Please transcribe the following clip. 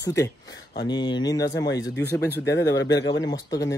सुतेँ। अनि निन्द्रा चाहिँ म हिजो दिउँसो पनि सुतेको थिएँ, त्यही भएर बेलुका पनि मस्तको।